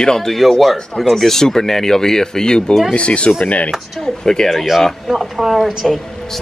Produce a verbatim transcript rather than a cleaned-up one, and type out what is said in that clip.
You don't do your work. We're gonna get Super Nanny over here for you, boo. Let me see Super Nanny. Look at her, y'all. Not a priority.